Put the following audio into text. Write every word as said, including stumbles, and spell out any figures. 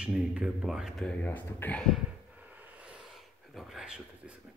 Plahte, jastuke. Dobro, aj šutiti se.